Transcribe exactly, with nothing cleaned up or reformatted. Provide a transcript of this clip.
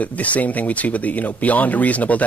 The same thing we'd see with the, you know, beyond a reasonable doubt.